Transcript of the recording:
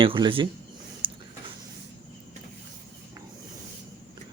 খুলেছি।